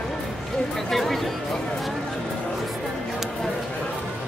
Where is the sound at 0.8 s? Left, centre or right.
Centre.